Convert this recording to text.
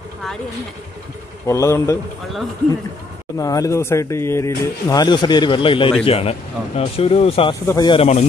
ഉള്ളതുകൊണ്ട് 4 ദിവസമായിട്ട് ഈ ഏരിയയിൽ 4 ദിവസമായിട്ട് ഏരിയ വെള്ളം ഇല്ലായിരിക്കുകയാണ്. പക്ഷെ ഒരു ശാശ്വത പരിഹാരമാണ്.